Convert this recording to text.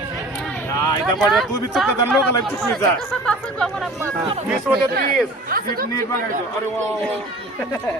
हा, इथं बघा, तू बी चुकता, लोकांना चुकवीचा. 20 होते 30. नीट नीट बघायचं. अरे वा वा वा.